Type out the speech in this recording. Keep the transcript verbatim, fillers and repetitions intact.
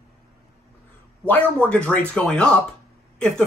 Why are mortgage rates going up if the